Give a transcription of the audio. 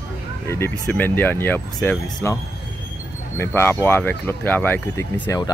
E depi semèn dènyè pou sèvis lan. Men pa rapò avèk lòt travay ke teknisyen yo ta.